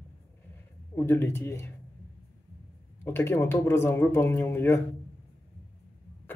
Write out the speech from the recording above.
уделить ей. Вот таким вот образом выполнил я.